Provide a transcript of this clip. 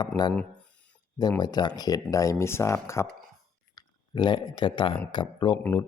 นั้น เนื่องมาจากเหตุใดมิทราบครับ และจะต่างกับโลกมนุษย์